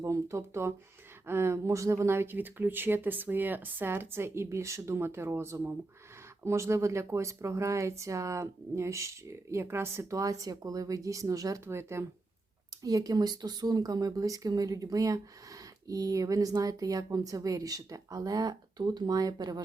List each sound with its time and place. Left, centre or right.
0.0 s speech: right
11.6 s speech: right
12.8 s a woman's voice: right